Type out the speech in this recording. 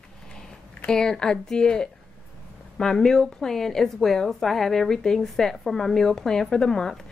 And I did my meal plan as well, so I have everything set for my meal plan for the month.